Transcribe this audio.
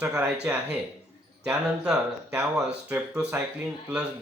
करायचे आहे. त्यानंतर त्यावर स्ट्रेप्टोसायक्लिन प्लस.